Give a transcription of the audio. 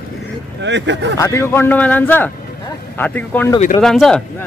हात्तीको कन्डोमा जान्छ? हात्तीको कन्डोभित्र जान्छ?